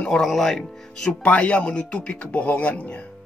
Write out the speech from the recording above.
Orang lain supaya menutupi kebohongannya.